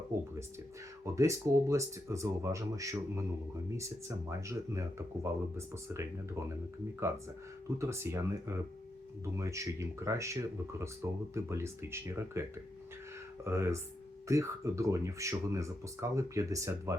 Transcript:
Області. Одеську область, зауважимо, що минулого місяця майже не атакували безпосередньо дронами камікадзе. Тут росіяни думають, що їм краще використовувати балістичні ракети. З тих дронів, що вони запускали, 52.